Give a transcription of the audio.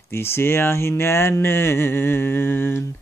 Vi ser hinanden.